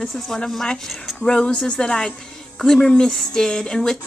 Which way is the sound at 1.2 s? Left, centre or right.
Centre.